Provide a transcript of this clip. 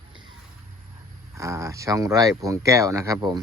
ช่องไร่พวงแก้วนะครับผม